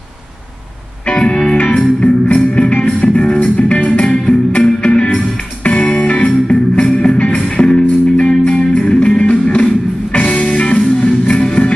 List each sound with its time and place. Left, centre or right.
1.0 s music: left
1.8 s music: left
4.0 s music: left